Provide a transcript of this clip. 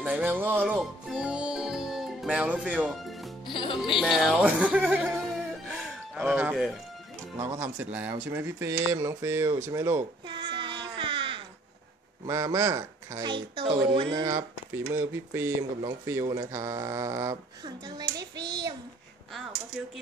ไหนแมวง้อลูก แมวหรือฟิล แมว โอเค เราก็ทำเสร็จแล้วใช่ไหมพี่ฟิล์มน้องฟิลใช่ไหมลูก ใช่ค่ะ มาม่าไข่ตุ๋นนะครับ ฝีมือพี่ฟิล์มกับน้องฟิลนะครับ หอมจังเลยพี่ฟิล์ม อ้าวก็ฟิวกิน